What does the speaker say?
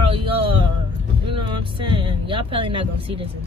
Y'all, you know what I'm saying? Y'all probably not gonna see this.